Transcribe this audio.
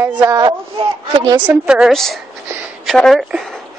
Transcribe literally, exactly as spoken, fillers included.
As uh, Phineas and Ferb's chart.